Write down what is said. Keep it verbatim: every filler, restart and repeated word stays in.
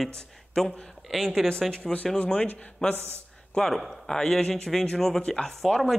Então é interessante que você nos mande, mas claro, aí a gente vem de novo aqui, a forma